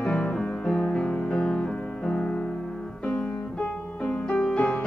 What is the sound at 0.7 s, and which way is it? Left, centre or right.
Music, centre.